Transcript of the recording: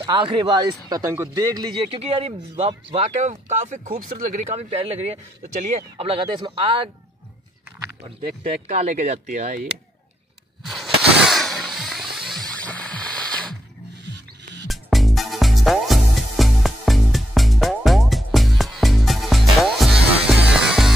आखिरी बार इस पतंग को देख लीजिए, क्योंकि यार ये वाकई में काफ़ी खूबसूरत लग रही है, काफ़ी प्यारी लग रही है। तो चलिए अब लगाते हैं इसमें आग और देखते हैं कहाँ लेके जाती है ये।